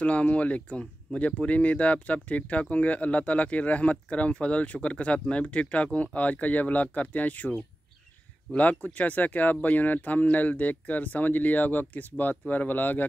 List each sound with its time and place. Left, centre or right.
0.0 s speech: left